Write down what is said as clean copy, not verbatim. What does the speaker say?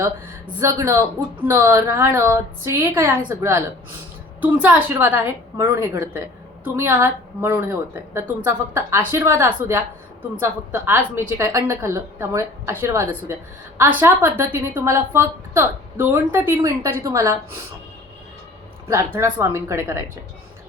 जगणं, उठणं, राहणं, जे काही आहे सगळं आलं. तुमचा आशीर्वाद आहे म्हणून हे घडतंय, तुम्ही आहात म्हणून हे होतंय. तर तुमचा फक्त आशीर्वाद असू द्या, तुमचा फक्त आज मी जे काही अन्न खाल्लं त्यामुळे आशीर्वाद असू द्या. अशा पद्धतीने तुम्हाला फक्त 2 ते 3 मिनिटाची तुम्हाला प्रार्थना स्वामींकडे करायची आहे.